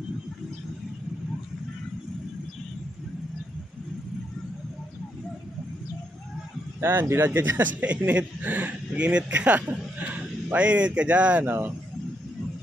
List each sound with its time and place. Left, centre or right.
6.8 s speech: right
8.1 s speech: right
8.5 s speech: right
8.9 s a man's voice: right
11.4 s speech: right